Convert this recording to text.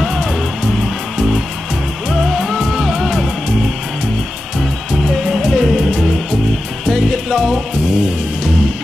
Take it low.